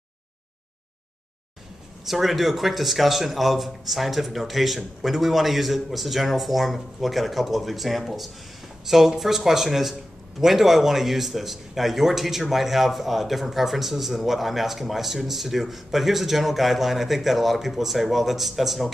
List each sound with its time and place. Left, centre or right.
2.0 s speech: centre